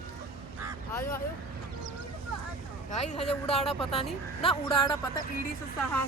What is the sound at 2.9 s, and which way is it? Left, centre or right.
A woman's voice, left.